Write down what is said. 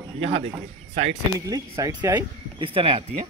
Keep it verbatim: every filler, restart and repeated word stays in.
यहाँ देखिए, साइड से निकली, साइड से आई, इस तरह आती है।